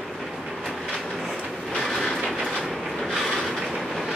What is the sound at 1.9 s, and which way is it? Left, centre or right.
Train, centre.